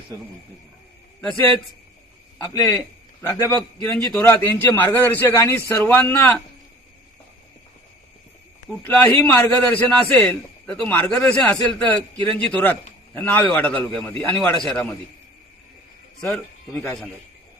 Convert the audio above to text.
तसेच आपले प्राध्यापक किरणजी थोरात यांचे मार्गदर्शक आणि सर्वांना कुठलाही मार्गदर्शन असेल तर तो मार्गदर्शन असेल तर किरणजी थोरात हे नाव आहे वाडा तालुक्यामध्ये आणि वाडा शहरामध्ये. सर, तुम्ही काय सांगाल?